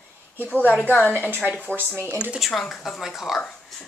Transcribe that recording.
He pulled out a gun and tried to force me into the trunk of my car.